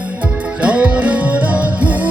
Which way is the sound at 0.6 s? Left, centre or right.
Centre.